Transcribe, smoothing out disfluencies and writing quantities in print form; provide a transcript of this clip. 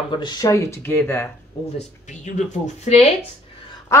I'm going to show you together all these beautiful threads.